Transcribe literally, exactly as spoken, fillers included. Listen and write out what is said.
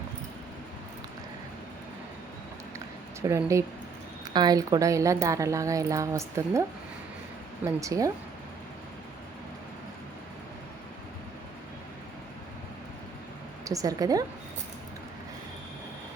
చూడండి, ఆయిల్ కూడా ఇలా దారలాగా ఎలా వస్తుందో మంచిగా. చూసారు కదా.